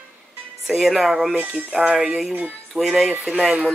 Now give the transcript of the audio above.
Seh yuh nah go mek it, or yuh youth weh inna yuh fi 9 months.